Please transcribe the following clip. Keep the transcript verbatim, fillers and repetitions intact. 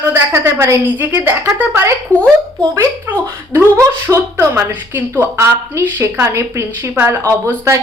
দেখাতে পারে, নিজেকে দেখাতে পারে খুব পবিত্র ধ্রুব সত্য মানুষ, কিন্তু আপনি সেখানে প্রিন্সিপাল অবস্থায়।